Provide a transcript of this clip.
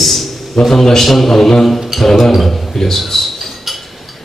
Vatandaştan alınan paralar var biliyorsunuz.